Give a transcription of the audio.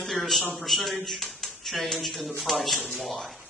There is some percentage change in the price of Y.